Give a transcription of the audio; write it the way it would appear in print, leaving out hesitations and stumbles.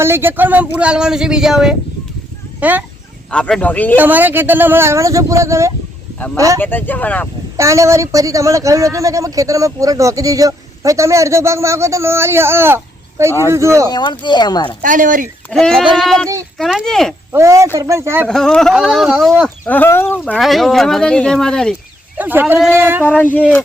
લઈ કે કોણ મને પૂરું હાલવાનું છે બીજા હવે? હે? આપણે ઢોકી લઈએ. તમારા ખેતરના મને હાલવાનું છે પૂરા તમે? અમારા ખેતર છે મને આપું. તાને વારી ફરી તમને કહ્યું નતું મેં કે અમે ખેતરમાં પૂરો ઢોકી દેજો. ભાઈ, તમે અડધો ભાગ માંગો તો ન હાલી. હા, કહી દીધું છું. એવણ છે અમારા. તાને વારી ખબર નહીં પડતી? કરણજી. ઓ સરપંચ સાહેબ, આવો, આવો, આવો. ઓહો ભાઈ, જય માતાજી, જય માતાજી. કેમ સરપંચ? અરે કરણજી.